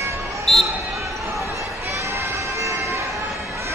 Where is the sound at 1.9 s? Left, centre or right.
Right.